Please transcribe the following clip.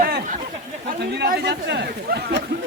तो थंडी राहते जास्त.